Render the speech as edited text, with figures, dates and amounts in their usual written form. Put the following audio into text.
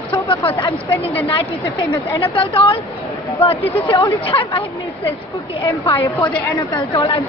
October because I'm spending the night with the famous Annabelle doll. But this is the only time I miss the Spooky Empire for the Annabelle doll. I'm